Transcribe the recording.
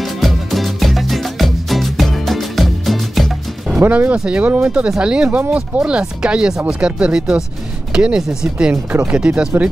Bueno amigos, se llegó el momento de salir. Vamos por las calles a buscar perritos que necesiten croquetitas.